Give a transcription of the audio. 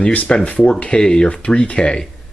You spend 4K or 3K.